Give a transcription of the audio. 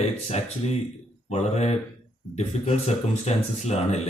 It's actually വളരെ difficult സർക്കംസ്റ്റാൻസസിലാണ്.